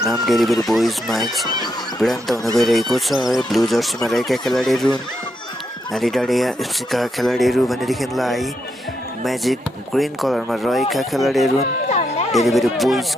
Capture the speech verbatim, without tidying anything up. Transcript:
नाम delivery boys match भिडन्त हुन गइरहेको छ। ब्लू जर्सीमा रहेका खेलाडीहरू हुन् नारीडाँडा एफसीका खेलाडीहरू भनेदेखिलाई म्याजिक ग्रिन कलरमा रहेका खेलाडीहरू हुन् डेलिभरी बोइज।